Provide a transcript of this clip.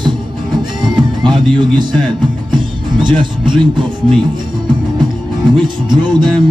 Adiyogi said, "Just drink of me," which drove them